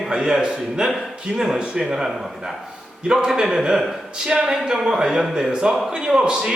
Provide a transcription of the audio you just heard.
관리할 수 있는 기능을 수행을 하는 겁니다. 이렇게 되면은 치안행정과 관련돼서 끊임없이